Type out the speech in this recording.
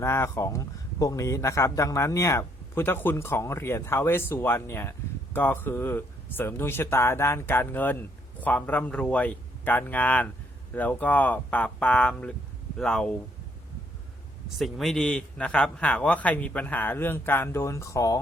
น้าของพวกนี้นะครับ ดังนั้นเนี่ยพุทธคุณของเหรียญท้าวเวสสุวรรณเนี่ยก็คือเสริมดวงชะตาด้านการเงิน ความร่ำรวย การงาน แล้วก็ปราบปราม เหล่า สิ่งไม่ดีนะครับ หากว่าใครมีปัญหาเรื่องการโดนของ